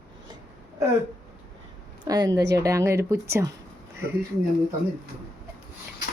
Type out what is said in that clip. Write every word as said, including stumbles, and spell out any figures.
അതെന്താ ചേട്ടാ അങ്ങനെ ഒരു പുച്ഛം? പ്രതീക്ഷ ഞാൻ തന്നിരിക്കുന്നു.